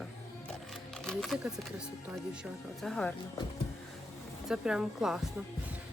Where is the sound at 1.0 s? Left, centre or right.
Centre.